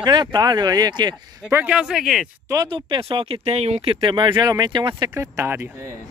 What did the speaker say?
Secretário aí aqui. Porque é o seguinte, todo o pessoal que tem um que tem, mas geralmente é uma secretária. É.